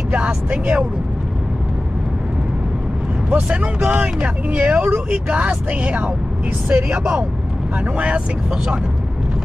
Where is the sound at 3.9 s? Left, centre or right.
Right.